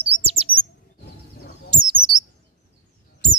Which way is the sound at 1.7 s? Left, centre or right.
Centre.